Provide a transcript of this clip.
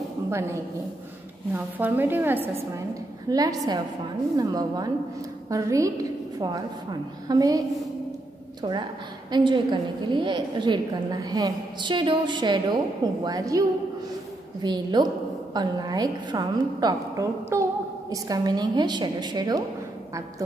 बनेगी। Now formative assessment, let's have fun. Number 1, read for fun. हमें थोड़ा enjoy करने के लिए रीड करना है। Shadow shadow who are you, we look alike from top to toe. इसका मीनिंग है शेडो शेडो आप तो।